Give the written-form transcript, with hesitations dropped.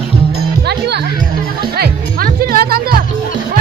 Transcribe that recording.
Lagi, Wak. Hei, mana sini lah, Tante?